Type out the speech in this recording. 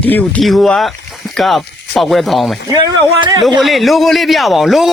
ဒီဟိုကပေါက်ကွဲသွားအောင်မယ်။ ငယ်ရဟိုလေ လိုဂိုလေးပြပါအောင်လိုဂို။